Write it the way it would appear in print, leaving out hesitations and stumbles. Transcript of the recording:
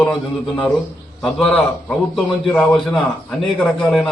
చెందుతున్నారు. తద్వారా ప్రభుత్వం నుంచి రావాల్సిన అనేక రకాలైన